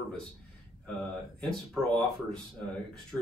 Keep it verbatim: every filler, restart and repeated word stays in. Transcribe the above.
Service. Uh, Insupro offers uh, extruder.